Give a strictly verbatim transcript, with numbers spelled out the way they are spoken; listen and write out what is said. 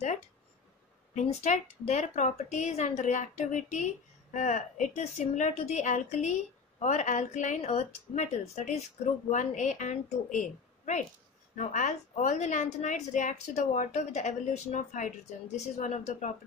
That instead their properties and the reactivity, uh, it is similar to the alkali or alkaline earth metals, that is group one A and two A, right? Now as all the lanthanides react to the water with the evolution of hydrogen. This is one of the properties.